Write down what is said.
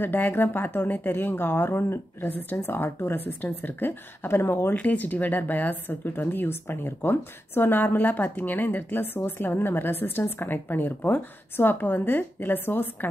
Diagram பார்த்தோன்னே தெரியும், இங்கே R1 resistance, R2 resistance இருக்குது. அப்போ நம்ம voltage divider bias circuit வந்து யூஸ் பண்ணியிருக்கோம். ஸோ நார்மலாக பார்த்தீங்கன்னா இந்த இடத்துல சோர்ஸில் வந்து நம்ம ரெசிஸ்டன்ஸ் கனெக்ட் பண்ணியிருப்போம். ஸோ அப்போ வந்து இதில் சோர்ஸ்